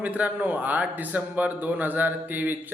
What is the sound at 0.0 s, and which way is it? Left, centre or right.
A man's voice, right.